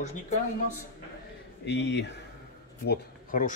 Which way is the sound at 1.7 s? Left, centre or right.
Left.